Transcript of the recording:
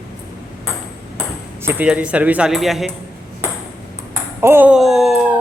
क्षितिजाची service आलेली आहे. ओ.